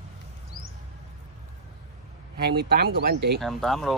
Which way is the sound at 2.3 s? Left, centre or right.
Right.